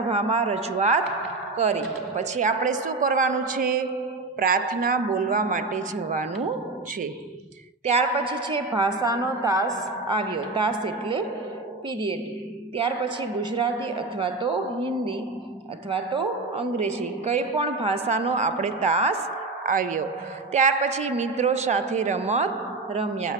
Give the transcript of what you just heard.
સભામાં રજૂઆત કરી. પછી આપણે શું કરવાનું છે? પ્રાર્થના બોલવા માટે જવાનું છે. ત્યાર પછી છે ભાષાનો તાસ આવ્યો. તાસ એટલે પીરિયડ. ત્યાર પછી ગુજરાતી અથવા તો હિન્દી અથવા તો અંગ્રેજી, કંઈ પણ ભાષાનો આપણે તાસ આવ્યો. ત્યાર પછી મિત્રો સાથે રમત રમ્યા.